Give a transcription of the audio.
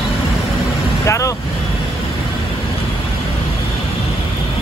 ಯಾರು?